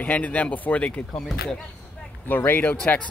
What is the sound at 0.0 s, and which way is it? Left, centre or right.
Speech, centre.